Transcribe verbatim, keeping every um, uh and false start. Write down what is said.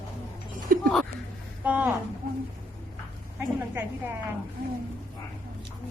ก็ ให้กำลังใจพี่แดง